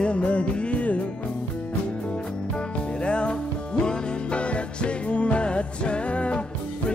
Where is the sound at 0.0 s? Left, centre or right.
Left.